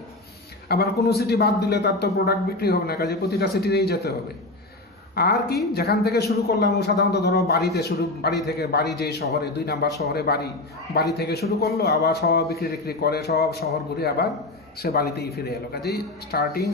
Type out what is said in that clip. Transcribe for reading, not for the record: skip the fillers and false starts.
আবার কোনো সিটি বাদ দিলে তার তো প্রোডাক্ট বিক্রি হবে না, কাজে প্রতিটা সিটিতেই যেতে হবে। আর কি, যেখান থেকে শুরু করলাম, ও সাধারণত ধরো বাড়িতে শুরু, বাড়ি থেকে, বাড়ি যেই শহরে, 2 নাম্বার শহরে বাড়ি, বাড়ি থেকে শুরু করলো, আবার সব বিক্রি টিক্রি করে সব শহর ঘুরে আবার সে বাড়িতেই ফিরে এলো। কাজেই স্টার্টিং।